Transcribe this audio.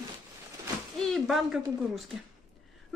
І банка кукурузки.